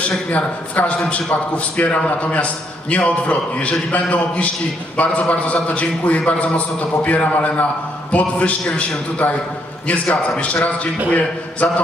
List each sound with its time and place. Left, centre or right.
0.3 s a man's voice: left